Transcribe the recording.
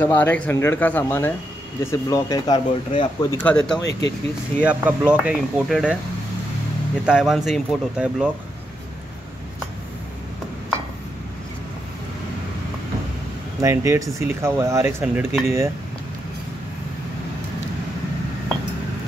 सब RX 100 का सामान है, जैसे ब्लॉक है, कार्बोरेटर है। आपको दिखा देता हूँ एक एक पीस। ये आपका ब्लॉक है, इंपोर्टेड है, ये ताइवान से इंपोर्ट होता है ब्लॉक। 98 cc लिखा हुआ है, RX 100 के लिए है।